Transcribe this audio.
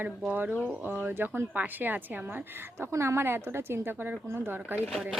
বড় যখন পাশে আছে আমার, তখন আমার এতটা চিন্তা করার কোনো দরকারই পড়ে না।